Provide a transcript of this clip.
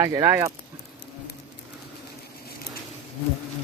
ใช้ได้ครับ